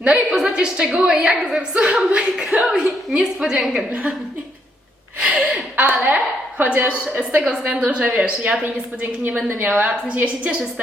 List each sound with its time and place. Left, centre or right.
0.0 s a woman's voice: right
2.6 s a woman's voice: centre
5.2 s a woman's voice: centre
5.7 s a woman's voice: right
10.2 s a woman's voice: right